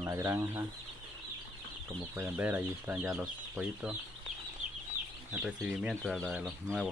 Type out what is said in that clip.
La granja. Como pueden ver, ahí están ya los pollitos. El recibimiento, ¿verdad?, de los nuevos.